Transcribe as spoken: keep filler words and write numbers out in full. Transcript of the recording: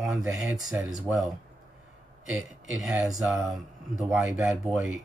On the headset as well, it it has um, the Y Badboy.